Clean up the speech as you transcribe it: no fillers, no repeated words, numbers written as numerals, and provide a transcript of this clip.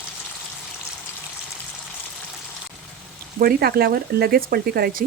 वडी टाकल्यावर लगेच पलटी करायची.